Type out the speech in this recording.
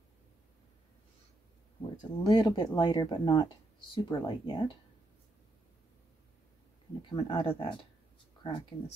Where it's a little bit lighter, but not super light yet. Kind of coming out of that crack in the